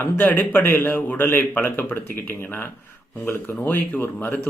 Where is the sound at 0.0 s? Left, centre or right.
Left.